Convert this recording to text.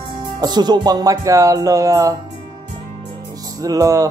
Sử dụng bằng mạch L.